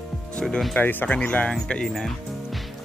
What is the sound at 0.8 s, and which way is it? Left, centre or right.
Speech, left.